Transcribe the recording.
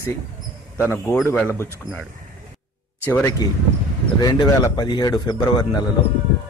తన గోడు వెళ్లబుచ్చుకున్నాడు. చివరికి 2017 ఫిబ్రవరి నెలలో.